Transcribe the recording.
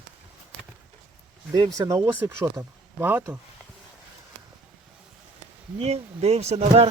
Дивимося на осип, що там? Багато? Ні, дивимося наверх.